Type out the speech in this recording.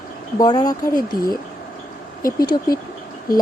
বড়ার আকারে দিয়ে এপিট ওপিট।